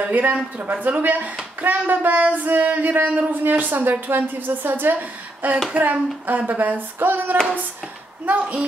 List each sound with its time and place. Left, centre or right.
0.1 s speech: right
8.3 s a woman's voice: right